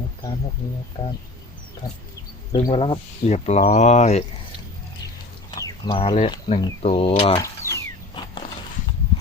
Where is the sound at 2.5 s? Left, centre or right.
Left.